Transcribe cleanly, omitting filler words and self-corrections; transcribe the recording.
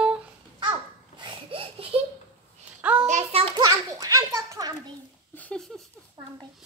Oh. Oh. They're so clumpy. I'm so clumpy. Clumpy.